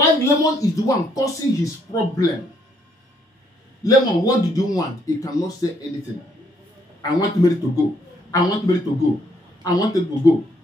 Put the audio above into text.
Lemon is the one causing his problem. Lemon, what did you want? He cannot say anything. I want Mary to go. I want Mary to go. I want it to go.